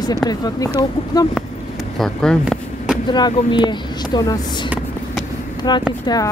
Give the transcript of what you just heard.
Pretplatnika ukupno. Tako je. Drago mi je što nas pratite.